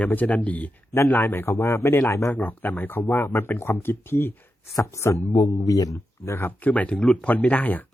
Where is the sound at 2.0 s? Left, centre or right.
Left.